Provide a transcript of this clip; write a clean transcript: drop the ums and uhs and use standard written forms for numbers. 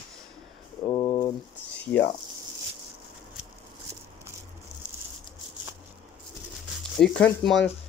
Und ja. Ihr könnt mal.